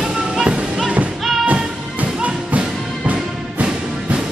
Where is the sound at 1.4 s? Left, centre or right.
Right.